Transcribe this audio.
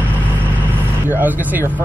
I was gonna say your